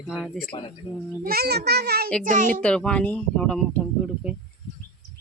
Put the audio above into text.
हा दिसला, हा, दिसतो. एकदम नितळ पाणी, एवढा मोठा बेडूक आहे.